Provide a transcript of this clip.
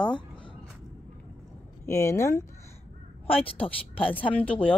얘는 화이트 턱시판 3두고요.